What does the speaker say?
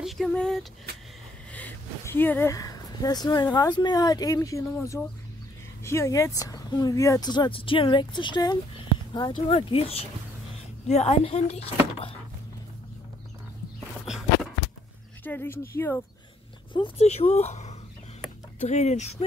Gemäht. Hier, das ist nur ein Rasenmäher halt eben hier nochmal so. Hier jetzt, um wieder zu transportieren und wegzustellen. Warte mal, geht's wieder einhändig. Stelle ich ihn hier auf 50 hoch. Drehe den Schmidt.